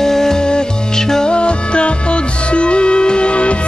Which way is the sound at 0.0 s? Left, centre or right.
Centre.